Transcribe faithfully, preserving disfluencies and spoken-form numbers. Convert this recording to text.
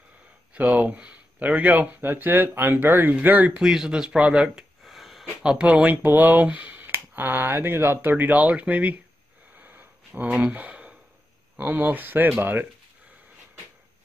So there we go. That's it. I'm very, very pleased with this product. I'll put a link below. Uh, I think it's about thirty dollars maybe. Um, I don't know what to say about it.